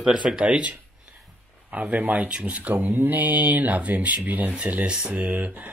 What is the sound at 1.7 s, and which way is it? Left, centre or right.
Speech, right.